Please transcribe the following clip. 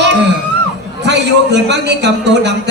เออใครอยู่เกิดมามีกรรมโตดำ